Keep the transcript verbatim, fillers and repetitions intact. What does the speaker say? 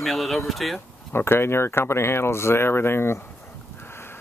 Email it over to you. Okay, and your company handles everything.